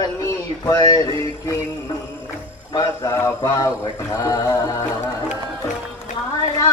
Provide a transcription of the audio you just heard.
परकीन माझा बावठा.